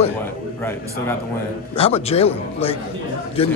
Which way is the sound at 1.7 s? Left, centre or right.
Centre.